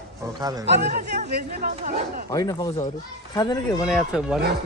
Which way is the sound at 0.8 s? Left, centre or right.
Right.